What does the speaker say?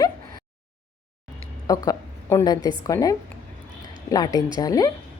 ఒక ఉండను తీసుకొని లాటించాలి.